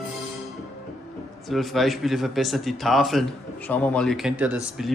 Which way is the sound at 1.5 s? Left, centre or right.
Centre.